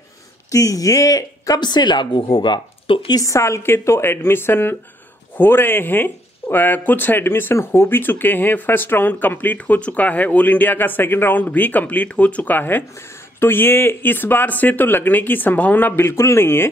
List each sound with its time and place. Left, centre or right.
0.5 s speech: left
3.1 s a woman's voice: left
16.1 s a woman's voice: left